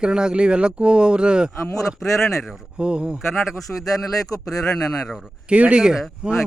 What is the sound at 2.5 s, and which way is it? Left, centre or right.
Speech, right.